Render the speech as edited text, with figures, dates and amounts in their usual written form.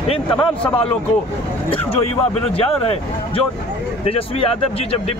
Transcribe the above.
इन तमाम सवालों को जो युवा बेरोजगार है, जो तेजस्वी यादव जी जब।